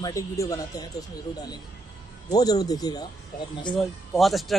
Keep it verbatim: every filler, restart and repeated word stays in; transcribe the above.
Video बनाते हैं तो उसमें ज़रूर डालेंगे, वो ज़रूर देखिएगा, बहुत मस्त। Because बहुत।